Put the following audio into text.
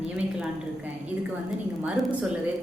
நியமிக்கலான் இருக்கேன். இதுக்கு வந்து நீங்கள் மறுப்பு சொல்லவே